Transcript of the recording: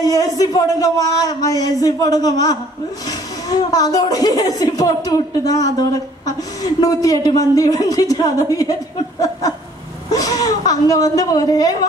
AC போடுங்கம்மா, அம்மா AC போடுங்கம்மா. அதோட ஏசி போட்டு விட்டு தான் அதோட 108 மந்தி வந்துச்சு. அதோட ஏசி அங்கே வந்து ஒரே.